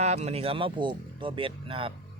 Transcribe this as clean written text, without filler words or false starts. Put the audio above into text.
บมันนี้ก็มาผูกตัวเบ็ดนะครับ